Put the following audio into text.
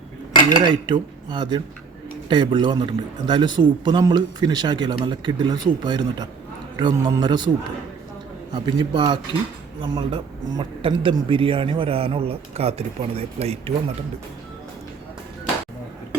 ഈ ഒരു ഐറ്റവും ആദ്യം ടേബിളിൽ വന്നിട്ടുണ്ട്. എന്തായാലും സൂപ്പ് നമ്മൾ ഫിനിഷ് ആക്കിയില്ല, നല്ല കിടിലൻ സൂപ്പായിരുന്നു കേട്ടോ, ഒരു ഒന്നൊന്നര സൂപ്പ്. അപ്പം ഇനി ബാക്കി നമ്മളുടെ മട്ടൻ ദം ബിരിയാണി വരാനുള്ള കാത്തിരിപ്പാണ്. ഇതേ പ്ലേറ്റ് വന്നിട്ടുണ്ട്.